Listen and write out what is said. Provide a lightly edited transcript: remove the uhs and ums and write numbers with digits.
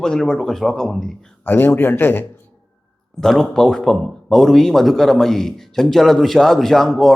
పొందినటువంటి ఒక శ్లోకం ఉంది. అదేమిటి అంటే, ధను పౌష్పం మౌర్వీ మధుకరమయి చంచల దృశా దృశాంకో.